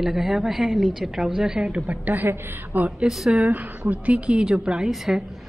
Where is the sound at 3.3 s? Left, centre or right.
Right.